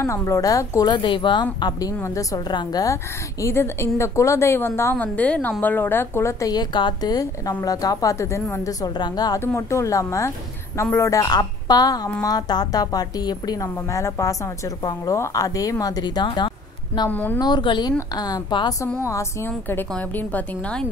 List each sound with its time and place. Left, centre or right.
0.0 s a woman's voice: left
4.9 s a woman's voice: centre
6.4 s a woman's voice: left
8.8 s a woman's voice: left
9.4 s a woman's voice: left
11.2 s a woman's voice: left
13.8 s a woman's voice: left
17.1 s a woman's voice: left
17.4 s a woman's voice: left
18.1 s a woman's voice: left
19.4 s a woman's voice: left